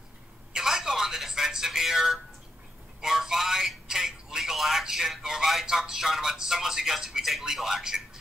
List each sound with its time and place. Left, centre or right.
0.5 s telephone: centre
3.0 s speech: centre